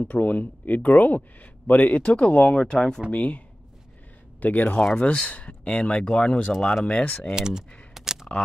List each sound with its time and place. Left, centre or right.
0.0 s speech: left
2.6 s speech: centre
3.1 s speech: left
7.3 s speech: centre
7.9 s a sound: centre